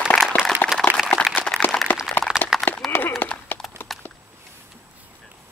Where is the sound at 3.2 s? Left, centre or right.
Left.